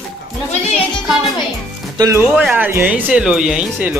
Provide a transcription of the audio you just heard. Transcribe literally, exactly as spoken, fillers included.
मुझे ये दे दो ना भैया। तो लो यार, यहीं से लो, यहीं से लो।